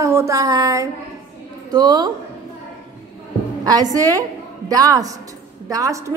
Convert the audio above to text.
होता है। तो ऐसे डस्ट। डस्ट।